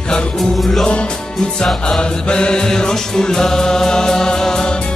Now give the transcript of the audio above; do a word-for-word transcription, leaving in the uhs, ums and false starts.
קראו לו, הוא צעד בראש כולם.